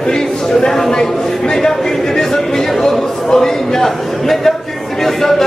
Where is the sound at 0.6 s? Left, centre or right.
Centre.